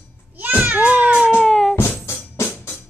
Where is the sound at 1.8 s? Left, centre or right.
Left.